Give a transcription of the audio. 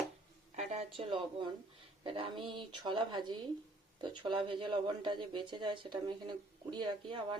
এটা হচ্ছে লবণ। এটা আমি ছোলা ভাজি, তো ছোলা ভেজে লবণটা যে বেঁচে যায় সেটা আমি এখানে কুড়িয়ে রাখি, আবার।